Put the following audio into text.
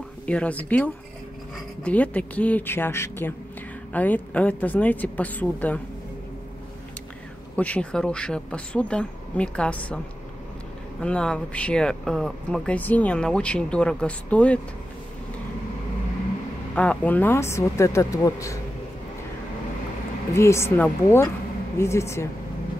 И разбил две такие чашки. А это, знаете, посуда. Очень хорошая посуда Микаса. Она вообще в магазине, она очень дорого стоит. А у нас вот этот вот весь набор, видите?